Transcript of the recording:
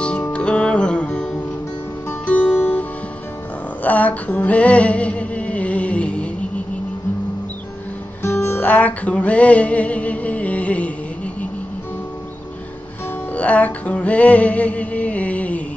Girl, like a rain, like a rain, like a rain.